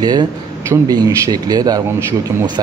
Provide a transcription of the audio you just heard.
چون به این شکله در واقع می‌شه که.